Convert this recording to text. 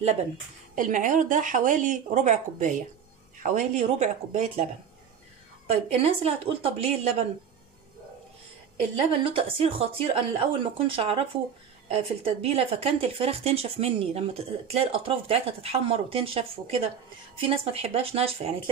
لبن. المعيار ده حوالي ربع كوباية، حوالي ربع كوباية لبن. طيب الناس اللي هتقول طب ليه اللبن؟ اللبن له تأثير خطير، أنا الأول ما كنتش أعرفه في التتبيله، فكانت الفراخ تنشف مني لما تلاقي الأطراف بتاعتها تتحمر وتنشف وكده. في ناس ما تحبهاش ناشفة، يعني.